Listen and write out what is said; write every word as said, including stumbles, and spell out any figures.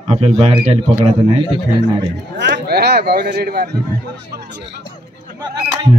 आपल्याला बाहेरच्या पकडायचं नाही, ते खेळणार आहे.